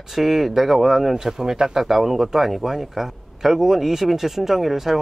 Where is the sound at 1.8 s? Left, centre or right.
Centre.